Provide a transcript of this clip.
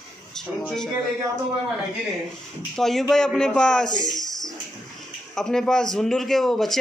चुन चुन के लेके आता हूँ मैं नगीने। तो अयूब भाई अपने पास हुंडूर के वो बच्चे।